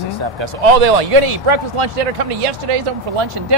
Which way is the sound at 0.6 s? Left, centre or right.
Right.